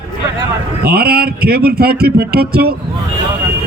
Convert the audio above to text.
RR cable factory పెట్టొచ్చు.